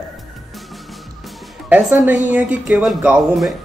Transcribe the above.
ऐसा नहीं है कि केवल गांवों में।